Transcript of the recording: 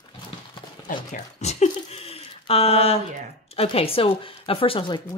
I don't care. Oh, yeah. Okay, so at first I was like,